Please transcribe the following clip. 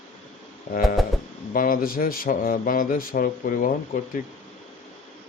বাংলাদেশ সড়ক পরিবহন কর্তৃক।